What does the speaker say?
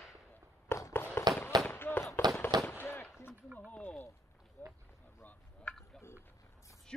Up, Jack, Tim's in the hole. Rob. Yep.